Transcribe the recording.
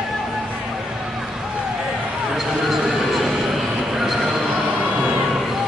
Christopher Sigmundson of Nebraska.